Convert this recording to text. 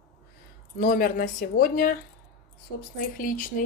Номер на сегодня, собственно, их личный.